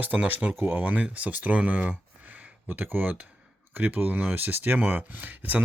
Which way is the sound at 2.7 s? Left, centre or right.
Right.